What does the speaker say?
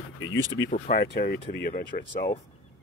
It used to be proprietary to the Aventure itself.